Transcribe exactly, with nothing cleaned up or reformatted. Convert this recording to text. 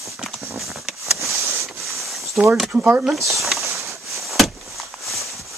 Storage compartments.